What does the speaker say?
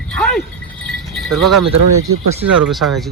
तर बघा मित्रांनो, याची 35,000 रुपये सांगायची.